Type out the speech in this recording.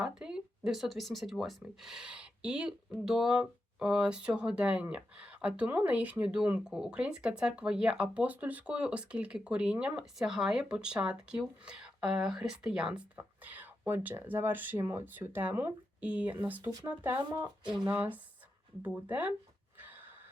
988 і до сьогодення. А тому, на їхню думку, українська церква є апостольською, оскільки корінням сягає початків християнства. Отже, завершуємо цю тему, і наступна тема у нас буде.